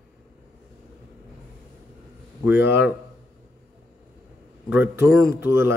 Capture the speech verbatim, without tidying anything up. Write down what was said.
We are returned to the